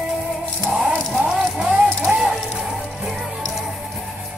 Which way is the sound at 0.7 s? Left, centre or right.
Centre.